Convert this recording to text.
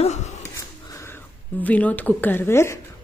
Vinod cookerware.